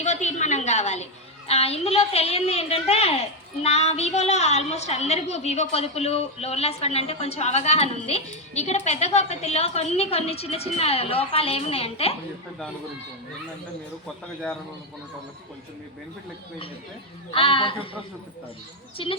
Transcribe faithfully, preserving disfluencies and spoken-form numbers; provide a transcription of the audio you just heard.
Vivo తీర్మానం కావాలి. ఆ, ఇందులో తెలియంది ఏంటంటే, నా వివోలో ఆల్మోస్ట్ అందరికీ వివో పొదుపులు, loan loss fund అంటే కొంచెం అవగాహన ఉంది. ఇక్కడ పెద్ద గోపతిలో కొన్ని కొన్ని చిన్న చిన్న లోపాలు ఏమున్నాయంటే, ఇప్పుడు చెప్పే దాని గురించి అండి. ఏంటంటే మీరు కొత్తగా చేరాలనుకునే వాళ్ళకి కొంచెం మీ బెనిఫిట్లు ఎక్స్ప్లెయిన్ చేస్తే వాళ్ళు కొంచెం ఇంట్రెస్ట్ చూపిస్తారు. చిన్న.